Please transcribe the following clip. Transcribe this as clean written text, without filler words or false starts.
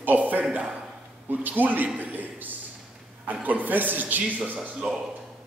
Offender who truly believes and confesses Jesus as Lord.